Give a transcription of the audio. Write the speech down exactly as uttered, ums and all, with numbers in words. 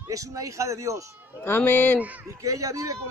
Es una hija de Dios. Amén. Y que ella vive con